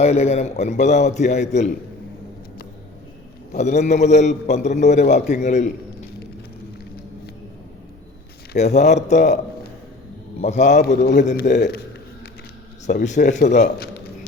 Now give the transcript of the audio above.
ലേഖനം 9-ാം അധ്യായത്തിൽ 11 മുതൽ 12 വരെ വാക്യങ്ങളിൽ യഥാർത്ഥ മഹാപുരോഹിതന്റെ സവിശേഷത.